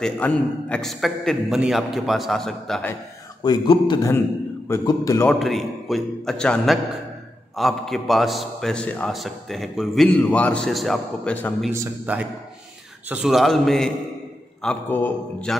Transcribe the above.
Unexpected money आपके पास आ सकता है। कोई गुप्त धन, कोई गुप्त लॉटरी, कोई अचानक आपके पास पैसे आ सकते हैं। कोई विल वारसे से आपको पैसा मिल सकता है। ससुराल में आपको जाना।